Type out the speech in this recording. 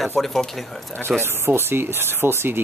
44 kilohertz. Okay. So it's full CD.